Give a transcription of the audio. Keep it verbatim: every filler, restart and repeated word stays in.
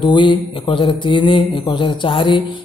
ଦୁଇ, ଏକ ହଜାର ତିନି, ଏକ ହଜାର ଚାରି।